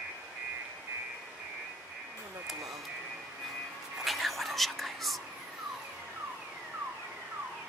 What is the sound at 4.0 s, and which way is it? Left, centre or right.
Whispering, centre.